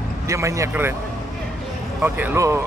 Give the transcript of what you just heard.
Dia mainnya keren. Oke, lo.